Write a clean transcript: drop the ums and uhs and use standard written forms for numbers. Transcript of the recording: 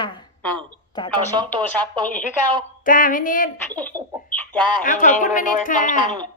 จ้า เข้าสองตัวสามตัวอีกคือเก่า จ้าแม่นิด จ้า ขอบคุณแม่นิดค่ะ เฮงๆ รวยๆ ปังๆ